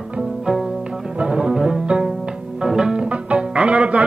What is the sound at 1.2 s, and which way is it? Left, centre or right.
Music, centre.